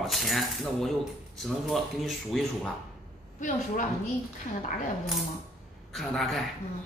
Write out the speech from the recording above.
钱，那我就只能说给你数一数了。不用数了，你看个大概不得了吗？看个大概。嗯。